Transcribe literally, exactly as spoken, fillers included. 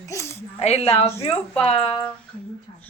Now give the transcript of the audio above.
I love you ಪಾ.